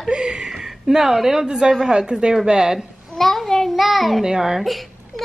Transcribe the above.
No, they don't deserve a hug because they were bad. No, they're not. They are.